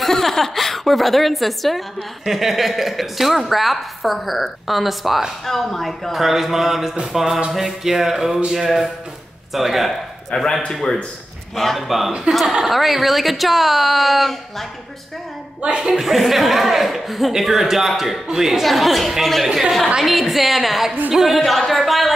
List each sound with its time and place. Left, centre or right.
0.0 s a woman's voice: centre
10.3 s speech: left
10.7 s a woman's voice: centre
15.6 s speech: right
15.9 s a woman's voice: centre
21.4 s a woman's voice: centre